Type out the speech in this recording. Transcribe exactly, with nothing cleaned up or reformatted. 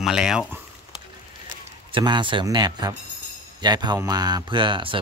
มาแล้ว จะมาเสริมแหนบครับ ย้ายเพลามาเพื่อเสริม